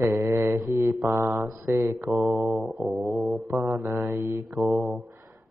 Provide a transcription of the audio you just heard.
Ehipassiko Opanayiko.